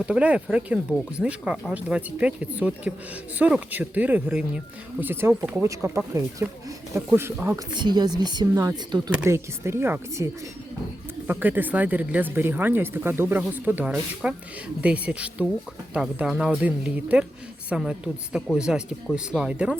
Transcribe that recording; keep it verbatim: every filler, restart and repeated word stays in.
Виготовляє Фрекен Бок, знижка аж двадцять п'ять відсотків, сорок чотири гривні. Ось ця упаковочка пакетів. Також акція з вісімнадцятого, тут деякі старі акції. Пакети слайдери для зберігання, ось така добра господарочка, десять штук, так, да, на один літр, саме тут з такою застібкою слайдером.